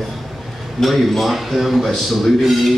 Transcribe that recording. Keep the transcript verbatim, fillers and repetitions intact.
And while you mock them by saluting me,